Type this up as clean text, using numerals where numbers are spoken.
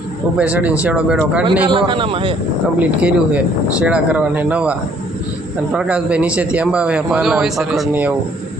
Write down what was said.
ઉપર ચડીને શેડો બેડો કાઢી નાખ્યો, કમ્પ્લીટ કર્યું છે. શેડા કરવાના નવા. અને પ્રકાશભાઈ નીચેથી અંબાવે પાના પકડની એવું.